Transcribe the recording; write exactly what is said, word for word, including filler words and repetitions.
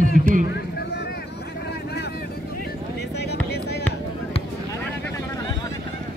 की टीम।